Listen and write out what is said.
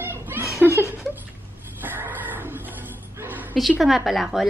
May chika nga pala ako.